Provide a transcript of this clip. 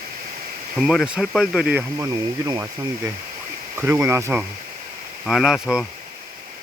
전번에 살빨들이 한번 오기로 왔었는데 그러고 나서 안 와서.